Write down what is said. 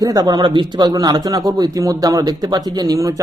তারপর আমরা বৃষ্টিপাতগুলো নিয়ে আলোচনা করবো। ইতিমধ্যে আমরা দেখতে পাচ্ছি যে নিম্নচাপ।